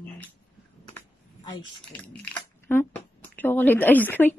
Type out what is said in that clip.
Ice cream. Huh? Chocolate ice cream.